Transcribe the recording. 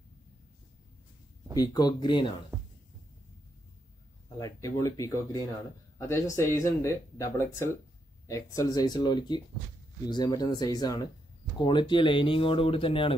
Peacock green ആണ്. നല്ല അടിപൊളി പീക്കോക്ക് ഗ്രീൻ ആണ്. അത്യാവശ്യം സൈസ് ഉണ്ട്. XXL XL സൈസുള്ളവർക്ക് use ചെയ്യാൻ പറ്റുന്ന സൈസാണ്. ക്വാളിറ്റി ലൈനിങ്ങോട് കൂടി തന്നെയാണ്.